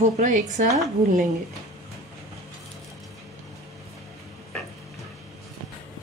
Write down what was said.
खोपरा एक साथ भून लेंगे।